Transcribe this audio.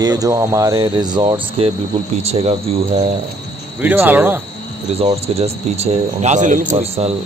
ये जो हमारे रिजॉर्ट्स के बिल्कुल पीछे का व्यू है, वीडियो बना लो ना। रिजॉर्ट्स के जस्ट पीछे उनका एक पर्सनल।